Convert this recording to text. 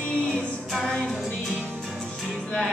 Finally, she's like.